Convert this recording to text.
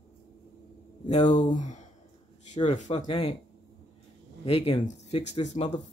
No, sure the fuck ain't. They can fix this mother.